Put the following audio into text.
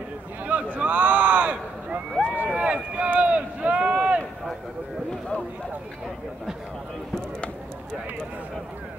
Go drive! Let's go drive!